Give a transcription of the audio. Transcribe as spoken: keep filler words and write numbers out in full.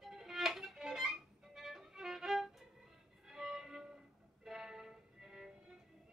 (no speech)